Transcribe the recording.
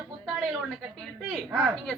புத்தாடையில ஒண்ணு கட்டிக்கிட்டு நீங்க.